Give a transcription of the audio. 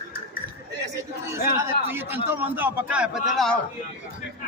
Y están todos mandados para acá, para este lado.